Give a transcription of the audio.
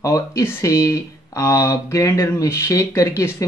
और इसे आप ग्राइंडर में शेक करके।